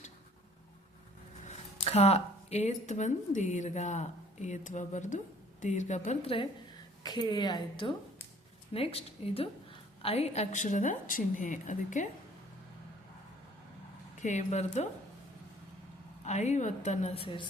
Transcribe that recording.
ಖ ಏತ್ವನ್ ದೀರ್ಘ, ಏತ್ವ ಬರೆದು ದೀರ್ಘ ಬರೆದ್ರೆ ಖೇ ಆಯಿತು. ನೆಕ್ಸ್ಟ್ ಇದು ಐ ಅಕ್ಷರದ ಚಿಹ್ನೆ, ಅದಕ್ಕೆ ಖೇ ಬರೆದು ಐ ಒತ್ತನ್ನು ಸೇರಿಸಿ.